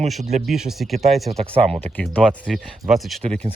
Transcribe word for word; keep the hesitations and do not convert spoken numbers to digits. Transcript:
Що для більшості китайців так само, таких двадцять, двадцять чотири.